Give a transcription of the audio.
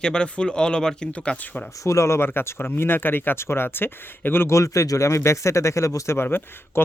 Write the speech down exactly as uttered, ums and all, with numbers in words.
একেবারে ফুল all over কিন্তু কাজ করা, ফুল অল ওভার কাজ করা, মিনাকারি কাজ করা আছে। এগুলো গোল্ড প্লেট জড়ি। আমি ব্যাক সাইডটা দেখালে বুঝতে পারবেন।